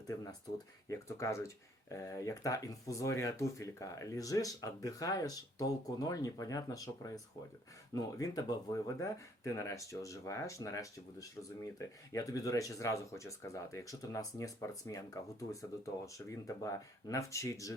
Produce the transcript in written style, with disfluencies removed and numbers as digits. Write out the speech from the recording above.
Ти в нас тут, як то кажуть, як та інфузорія туфелька, лежиш, отдыхаешь, толку ноль, непонятно, що происходит. Ну, він тебе виведе, ти нарешті оживеш, нарешті будеш розуміти. Я тобі, до речі, зразу хочу сказати, якщо ти в нас не спортсменка, готуйся до того, що він тебе навчить жити.